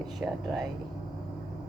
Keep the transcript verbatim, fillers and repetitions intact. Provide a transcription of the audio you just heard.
Siya dry.